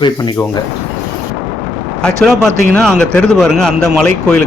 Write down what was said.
பண்ணிக்கோங்க. ஆக்சுவலாக பார்த்தீங்கன்னா அங்கே தெரிது பாருங்கள், அந்த மலை கோயிலுக்கு.